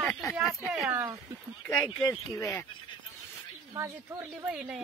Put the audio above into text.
तुझी आत्या या. काय करते बया? माझी थोरली बहीण आहे.